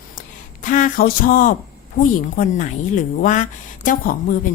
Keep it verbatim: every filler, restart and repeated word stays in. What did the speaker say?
ถ้าเขาชอบผู้หญิงคนไหนหรือว่าเจ้าของมือเป็น